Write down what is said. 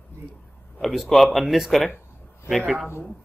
अब इसको आप अननेस्ट करें, मेक it.